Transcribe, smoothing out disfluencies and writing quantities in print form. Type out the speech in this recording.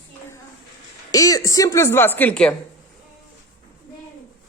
І 7 плюс 2 скільки?